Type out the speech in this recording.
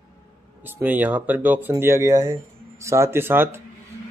इसमें यहाँ पर भी ऑप्शन दिया गया है। साथ ही साथ।